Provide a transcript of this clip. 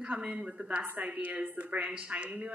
Come in with the best ideas, the brand shiny new.